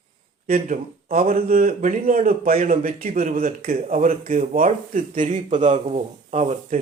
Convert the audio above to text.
என்றும் அவரது வெளிநாடு பயணம் வெற்றி பெறுவதற்கு அவருக்கு வாழ்த்து தெரிவிப்பதாகவும் அவர்.